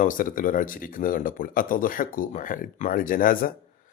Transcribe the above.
അവസരത്തിൽ ഒരാൾ ചിരിക്കുന്നത് കണ്ടപ്പോൾ, അതദ്ഹക്കു മഅൽ ജനാസ.